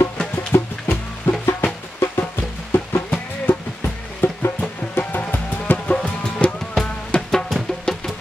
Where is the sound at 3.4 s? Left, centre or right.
Left.